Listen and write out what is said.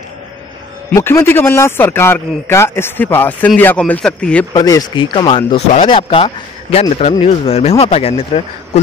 मुख्यमंत्री कमलनाथ सरकार का इस्तीफा, सिंधिया को मिल सकती है प्रदेश की कमान। दो स्वागत है आपका ज्ञान मित्रम न्यूज में। मैं हूं आपका ज्ञान मित्र।